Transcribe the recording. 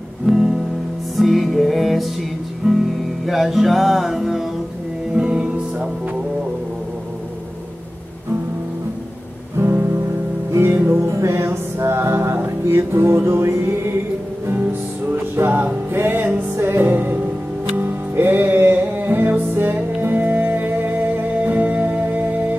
Se este dia já não tem sabor, e no pensar que tudo isso já pensei, eu sei.